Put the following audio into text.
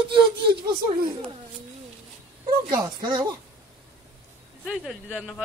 Oddio, oddio, ci posso credere. Ma non casca, va. Di solito gli danno.